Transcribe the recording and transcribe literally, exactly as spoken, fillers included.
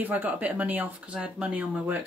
I got a bit of money off because I had money on my work.